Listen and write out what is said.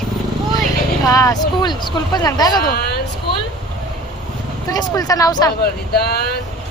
हा, school, school पण सांगताय का तू? स्कूल. तुझ्या स्कूलचं नाव सांग. रिदान.